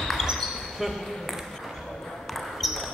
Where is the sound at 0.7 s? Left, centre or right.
Centre.